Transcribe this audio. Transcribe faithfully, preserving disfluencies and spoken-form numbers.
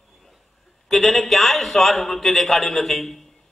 કે જેને ક્યાંય સ્વાર્થ વૃત્તિ દેખાડી નથી.